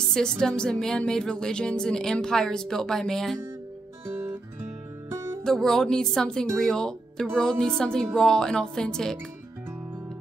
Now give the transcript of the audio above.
Systems and man-made religions and empires built by man. The world needs something real. The world needs something raw and authentic.